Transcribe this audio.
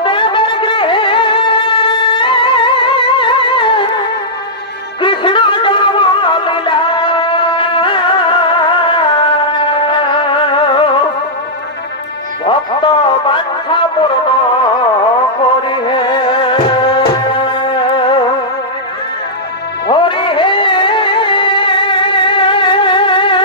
দেবের গৃহে কৃষ্ণ জন্ম লীলা। ভক্ত বাঞ্ছা পূর্ণ করি হে হরি হে।